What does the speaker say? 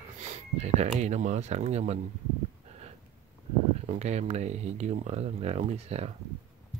Hồi nãy thì nó mở sẵn cho mình, còn cái em này thì chưa mở lần nào không biết sao.